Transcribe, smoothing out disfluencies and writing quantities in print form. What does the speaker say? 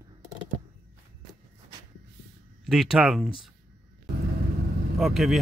Returns. Okay, we